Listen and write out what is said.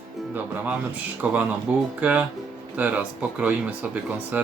Dobra, mamy przyszykowaną bułkę. Teraz pokroimy sobie konserwę.